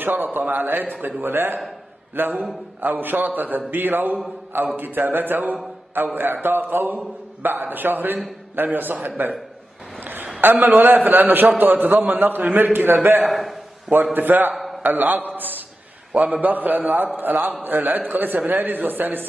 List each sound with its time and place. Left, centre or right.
0.0 s a man's voice: right
9.9 s a sound: right
10.4 s a man's voice: right
13.2 s a man's voice: centre
14.1 s a man's voice: right